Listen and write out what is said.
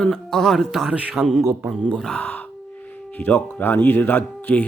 আর তার সাঙ্গপাঙ্গরা। হীরক রানীর রাজ্যে।